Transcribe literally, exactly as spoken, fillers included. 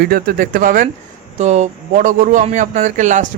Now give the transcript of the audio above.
ভিডিওতে দেখতে পাবেন। তো বড় গরু আমি আপনাদেরকে লাস্ট।